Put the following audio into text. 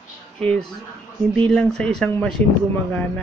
is hindi lang sa isang machine gumagana.